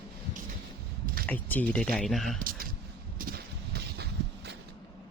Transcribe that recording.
IG ใด ๆ นะคะ